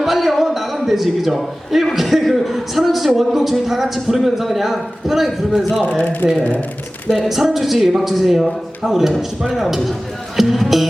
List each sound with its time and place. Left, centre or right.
0.0 s a man's voice: centre
6.0 s speech: left
7.3 s a man's voice: centre